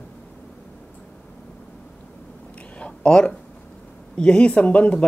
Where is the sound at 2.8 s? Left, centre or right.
Centre.